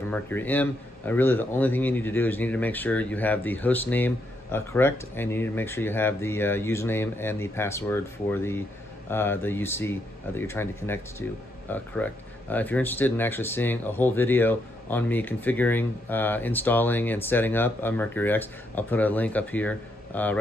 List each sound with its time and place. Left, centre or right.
0.1 s speech: centre